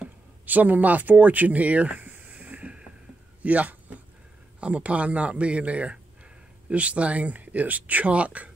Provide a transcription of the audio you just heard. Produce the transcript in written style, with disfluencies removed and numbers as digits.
Some of my fortune here. Yeah, I'm a Pineknot millionaire. This thing is chock